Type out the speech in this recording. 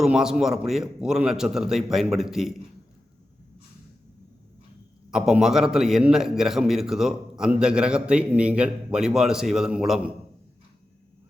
மாதமும் வரக்கூடிய பூர நட்சத்திரத்தை பயன்படுத்தி அப்போ மகரத்தில் என்ன கிரகம் இருக்குதோ அந்த கிரகத்தை நீங்கள் வழிபாடு செய்வதன் மூலம்.